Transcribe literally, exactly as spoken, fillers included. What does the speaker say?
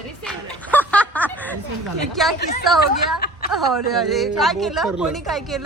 ये क्या किस्सा हो गया? अरे अरे, काय केलं? कोणी काय केलं?